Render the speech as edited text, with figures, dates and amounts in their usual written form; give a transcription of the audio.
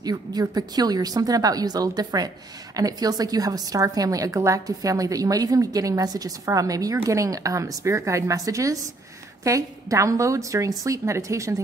You're peculiar. Something about you is a little different. And it feels like you have a star family, a galactic family that you might even be getting messages from. Maybe you're getting spirit guide messages, okay? Downloads during sleep, meditation, things.